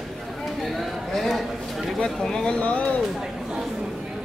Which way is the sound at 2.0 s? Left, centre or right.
Centre.